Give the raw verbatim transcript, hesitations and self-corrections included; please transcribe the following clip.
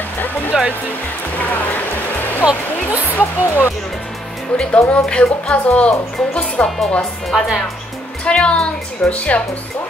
뭔지 알지? 아, 봉구스 밥버거. 우리 너무 배고파서 봉구스 밥버거 왔어요. 맞아요. 촬영 지금 몇 시야 벌써?